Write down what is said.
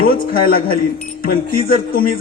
रोज खायला घालीन, पण ती जर तुम्ही.